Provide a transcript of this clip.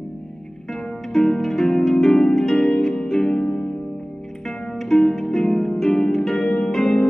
(no speech)